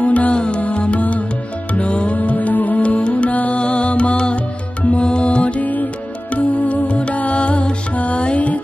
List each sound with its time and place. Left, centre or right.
0.0 s music: left
2.1 s music: left
2.8 s music: left